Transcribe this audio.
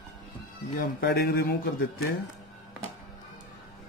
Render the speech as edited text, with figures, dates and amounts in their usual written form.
ये हम padding remove कर देते हैं।